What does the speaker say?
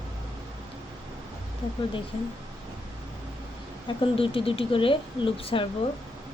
তারপর দেখেন এখন দুটি দুটি করে লুপ ছাড়বো।